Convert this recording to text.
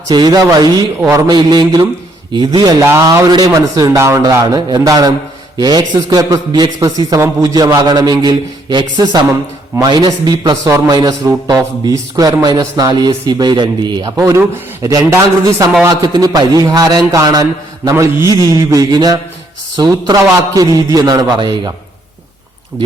ചെയ്ത വഴി ഓർമ്മയില്ലെങ്കിലും ഇത് എല്ലാവരുടെയും മനസ്സിലുണ്ടാവേണ്ടതാണ്. എന്താണ്? A x square plus b x plus c സമം 0 ആകണമെങ്കിൽ എക്സ് സമം minus b plus or minus root of b square minus 4ac by 2a. അപ്പോൾ ഒരു രണ്ടാം കൃതി സമവാക്യത്തിന് പരിഹാരം കാണാൻ നമ്മൾ ഈ രീതി ഉപയോഗിക്കുന്ന സൂത്രവാക്യ രീതി എന്നാണ് പറയുക.